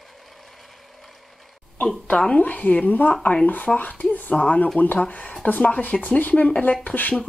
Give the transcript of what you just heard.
Und dann heben wir einfach die Sahne unter. Das mache ich jetzt nicht mit dem elektrischen